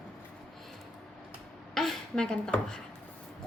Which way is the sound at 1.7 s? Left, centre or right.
Centre.